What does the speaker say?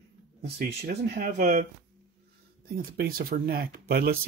Let's see, she doesn't have a thing at the base of her neck, but let's see.